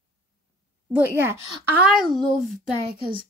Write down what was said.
But yeah, I love bakers.